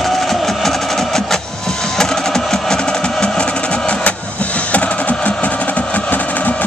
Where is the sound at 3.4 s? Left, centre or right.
Left.